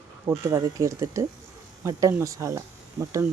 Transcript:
போட்டு வதக்கி எடுத்துட்டு மட்டன் மசாலா, மட்டன்.